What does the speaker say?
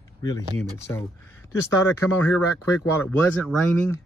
Really humid. So just thought I'd come on here right quick while it wasn't raining.